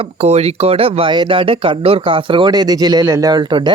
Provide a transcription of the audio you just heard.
കോഴിക്കോട്, വയനാട്, കണ്ണൂർ, കാസർഗോഡ് എന്നീ ജില്ലയിൽ യെല്ലോ അലേർട്ടുണ്ട്.